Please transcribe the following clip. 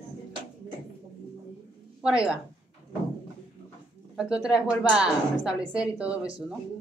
Por ahí va. Para que otra vez vuelva a restablecer y todo eso, ¿no?